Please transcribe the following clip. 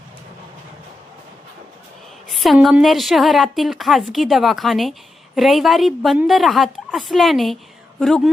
संगमनेर शहरातील खाजगी दवाखाने रविवारी बंद राहत असल्याने रुग्ण.